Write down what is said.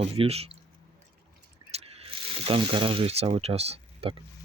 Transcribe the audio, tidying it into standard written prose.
Odwilż, to tam w garażu jest cały czas tak.